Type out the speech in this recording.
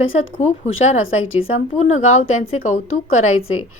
अभ्यासात खूप हुशार असायची. संपूर्ण गाव त्यांचे कौतुक करायचे.